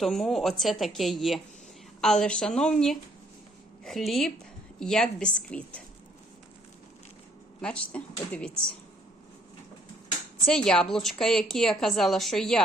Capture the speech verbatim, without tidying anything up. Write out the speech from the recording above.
Тому оце таке є. Але, шановні, хліб як бісквіт. Бачите, подивіться. Це яблучка, які я казала, що я.